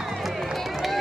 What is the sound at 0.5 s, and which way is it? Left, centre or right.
Run, centre.